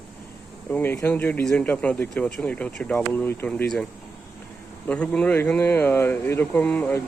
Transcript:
এবং এখানে যে ডিজাইনটা আপনারা দেখতে পাচ্ছেন এটা হচ্ছে ডাবল রুইতন ডিজাইন। দর্শক বন্ধুরা, এখানে এরকম।